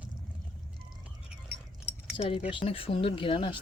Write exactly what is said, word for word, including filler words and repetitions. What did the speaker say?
চারিপাশে অনেক সুন্দর ঘেরান।